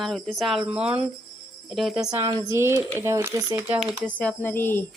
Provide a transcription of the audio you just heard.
হইতেছে আলমন্ড, এটা হইতেছে আঞ্জির, এটা হইতেছে আপনার।